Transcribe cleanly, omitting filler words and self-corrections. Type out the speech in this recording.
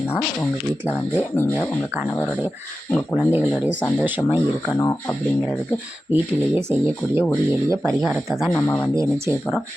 உங்கள் வீட்டில் வந்து நீங்கள் உங்கள் கணவருடைய உங்கள் குழந்தைகளுடைய சந்தோஷமாக இருக்கணும் அப்படிங்கிறதுக்கு வீட்டிலேயே செய்யக்கூடிய ஒரு எளிய பரிகாரத்தை தான் நம்ம வந்து என்ன செய்ய போகிறோம்.